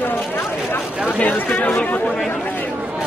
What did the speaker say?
Okay, let's take a look.